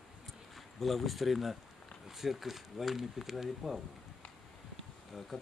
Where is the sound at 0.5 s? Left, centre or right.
Centre.